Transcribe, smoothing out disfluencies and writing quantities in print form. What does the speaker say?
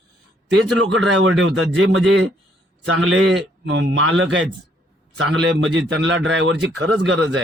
तेच लोक ड्रायव्हर ठेवतात जे म्हणजे चांगले मालक आहेत, चांगले म्हणजे त्यांना ड्रायव्हरची खरंच गरज आहे.